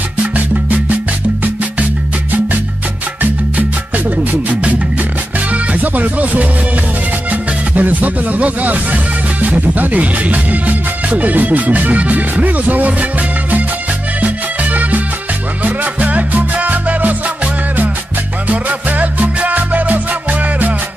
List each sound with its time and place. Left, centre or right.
0.2 s music: right
4.2 s music: right
7.2 s speech: right
14.2 s music: right
18.5 s music: right